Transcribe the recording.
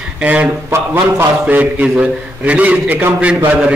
and one phosphate is released, accompanied by the